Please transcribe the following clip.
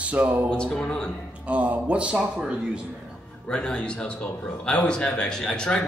So what's going on? What software are you using right now? Right now I use Housecall Pro. I always have, actually. I tried